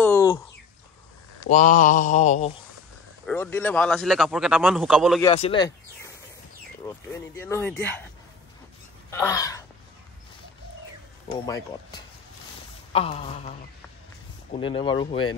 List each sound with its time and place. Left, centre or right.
0.0 s a sound: centre
1.5 s mantra: left
3.3 s a man's voice: centre
5.2 s speech: centre
6.9 s a man's voice: centre
9.1 s a sound: centre
11.2 s speech: centre
14.5 s speech: centre